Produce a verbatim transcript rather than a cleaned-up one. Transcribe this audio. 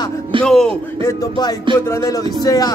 No, esto va en contra de la Odisea.